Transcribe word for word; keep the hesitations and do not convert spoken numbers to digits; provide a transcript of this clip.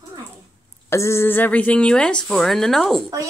Why? This is everything you asked for in the note. Oh,